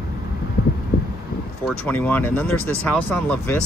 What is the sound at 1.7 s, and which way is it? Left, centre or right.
Speech, centre.